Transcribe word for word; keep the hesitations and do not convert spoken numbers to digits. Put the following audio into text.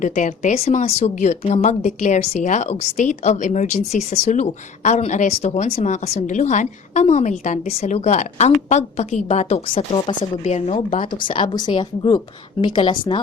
Duterte sa mga sugyot nga mag-declare siya og state of emergency sa Sulu aron arestohon sa mga kasundaluhan ang mga militante sa lugar. Ang pagpakibatok sa tropa sa gobyerno batok sa Abu Sayyaf Group mikalas na.